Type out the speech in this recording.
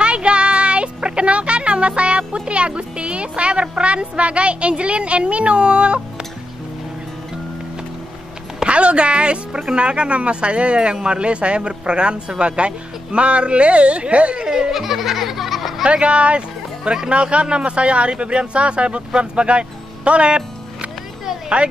Hai guys, perkenalkan nama saya Putri Agusti. Saya berperan sebagai Angelin and Minul. Halo guys, perkenalkan nama saya Yayang Marley. Saya berperan sebagai Marley. Hai guys, perkenalkan nama saya Ari Febriansyah. Saya berperan sebagai Tolep. Hai.